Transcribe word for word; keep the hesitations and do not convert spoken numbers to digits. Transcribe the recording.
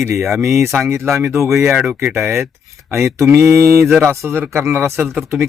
आम्ही सांगितलं, आम्ही दोघंही ॲडव्होकेट आहेत आणि तुम्ही जर असं जर करणार असेल तर तुम्ही.